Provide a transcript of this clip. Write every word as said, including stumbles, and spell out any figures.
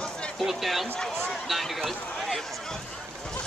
Fourth down, nine to go.